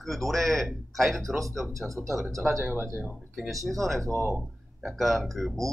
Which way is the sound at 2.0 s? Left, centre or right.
Centre.